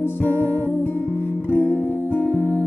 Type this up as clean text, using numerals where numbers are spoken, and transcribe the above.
(no speech)